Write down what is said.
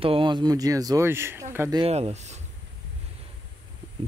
Umas mudinhas hoje. Cadê elas? Não